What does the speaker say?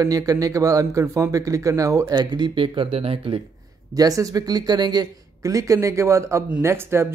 करने के बाद हम कंफर्म पे क्लिक करना हो, एग्री पे कर देना है क्लिक। जैसे इस पर क्लिक करेंगे, क्लिक करने के बाद अब नेक्स्ट स्टेप।